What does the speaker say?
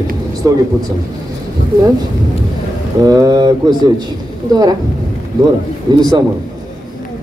S tog je pucan. Dobro. Ko je sljedeći? Dora. Dora ili Samuel?